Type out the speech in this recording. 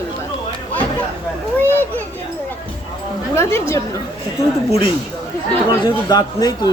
বুড়াদের জন্য। তুমি তো বুড়ি, তোমার যেহেতু দাঁত নেই, তুমি।